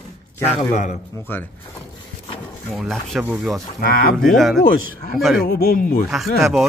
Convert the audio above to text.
Shag'illari. Bu qarang. Bu lapsha bo'lib yotibdi. Ha, bo'm-bo'sh. Hamma yo'g'i bo'm-bo'sh. Taxta bor.